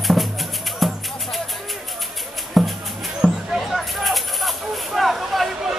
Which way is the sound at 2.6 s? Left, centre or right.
Centre.